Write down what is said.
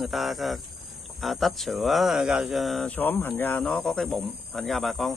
Người ta tách sữa ra sớm, thành ra nó có cái bụng, thành ra bà con.